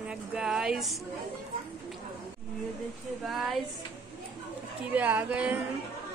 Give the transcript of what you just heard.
Guys ये देखिए guys अक्की आ गए हैं।